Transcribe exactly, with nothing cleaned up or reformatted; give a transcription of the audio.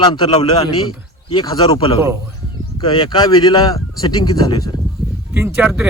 अंतर लावलं आणि एक हजार रुपये लावले. हो हो. क- एका वेलीला सेटिंग किती झाले सर? तीन चार तरी.